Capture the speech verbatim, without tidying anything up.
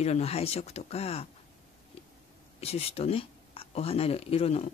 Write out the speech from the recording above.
色の配色とか、シュシュとね、お花の色の。